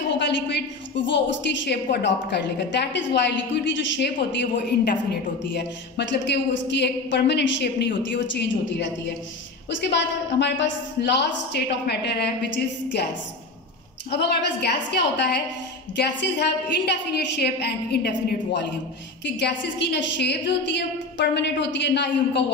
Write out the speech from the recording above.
होगा लिक्विड वो उसकी शेप को अडॉप्ट कर लेगा। That is why liquid की जो शेप होती है वो इनडेफिनेट होती है, मतलब कि वो उसकी एक परमानेंट शेप नहीं होती है, वो चेंज होती रहती है। उसके बाद हमारे पास last state of matter है which is gas. अब हमारे पास गैस क्या होता है? Gases have indefinite shape and indefinite volume, कि गैसेस की ना शेप जो होती है परमानेंट होती है, ना ही उनका।